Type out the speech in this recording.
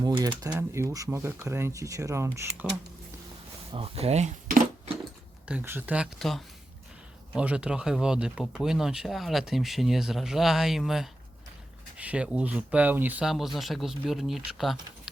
Ten i już mogę kręcić rączko. Ok. Także tak to może trochę wody popłynąć, ale tym się nie zrażajmy. Się uzupełni samo z naszego zbiorniczka.